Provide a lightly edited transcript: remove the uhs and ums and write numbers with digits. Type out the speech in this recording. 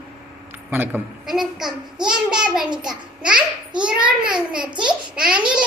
வணக்கம். வணக்கம். என் பேர் வனிகா. நான் ஈரோடு நகராட்சி. நானில்.